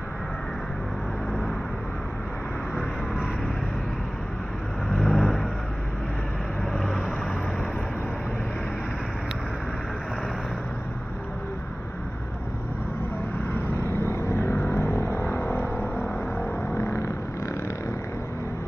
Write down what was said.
(no speech)